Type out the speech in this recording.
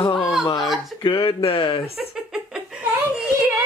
Oh my goodness. Thank you.